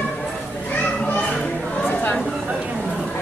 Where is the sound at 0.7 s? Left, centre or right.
Left.